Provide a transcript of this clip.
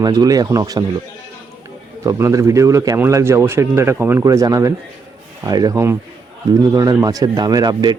মাছগুলোই এখন অকশান হলো। তো আপনাদের ভিডিওগুলো কেমন লাগছে অবশ্যই কিন্তু একটা কমেন্ট করে জানাবেন। আর এরকম বিভিন্ন ধরনের মাছের দামের আপডেট।